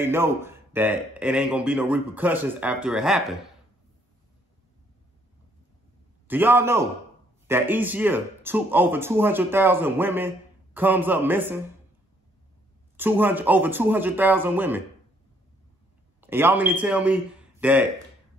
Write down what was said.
Know that it ain't gonna be no repercussions after it happened. Do y'all know that each year, over 200,000 women comes up missing? Over 200,000 women. And y'all mean to tell me that